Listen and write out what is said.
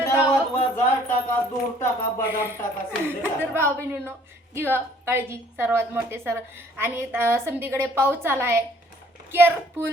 वाजवा, जाळ टाका, दूर टाका, बदाम टाका, समजे टाका. तर भाऊ बहिणींनो, घ्या काळजी सर्वात मोठे सर. आणि समधीकडे पाऊस चालू आहे, केअरफुल.